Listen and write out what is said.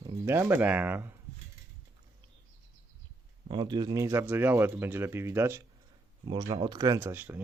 Dobra. No tu jest mniej zardzewiałe, tu będzie lepiej widać. Można odkręcać to, nie?